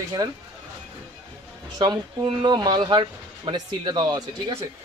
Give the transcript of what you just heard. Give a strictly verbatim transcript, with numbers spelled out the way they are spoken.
দেখে নেন, সম্পূর্ণ মালহার মানে সিলটা দেওয়া আছে, ঠিক আছে।